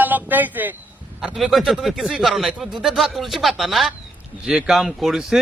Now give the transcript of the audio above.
লোক দেইছে, আর তুমি কইছো তুমি কিছুই করো নাই, তুমি দুধে ধোয়া তুলসী পাতা না। যে কাম করেছে।